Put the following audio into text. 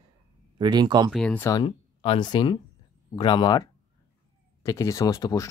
Reading comprehension, unseen, grammar থেকে যে সমস্ত প্রশ্ন।